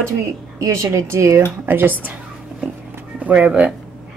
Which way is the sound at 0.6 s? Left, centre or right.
Right.